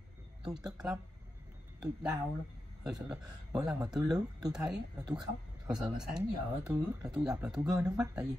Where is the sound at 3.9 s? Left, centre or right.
Centre.